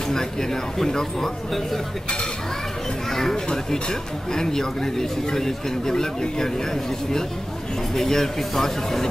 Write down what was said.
Like an open door for the future and the organization, so you can develop your career in this field. The ERP course is very